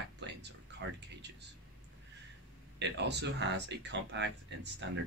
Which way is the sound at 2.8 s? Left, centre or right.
Right.